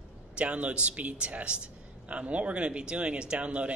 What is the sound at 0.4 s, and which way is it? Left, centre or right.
A man's voice, right.